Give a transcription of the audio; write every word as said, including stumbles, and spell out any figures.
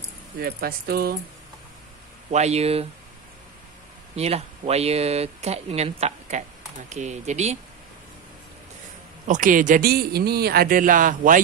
Lepas tu wire ni lah, wire cut dengan tak cut. Okey, jadi okey, jadi ini adalah wire.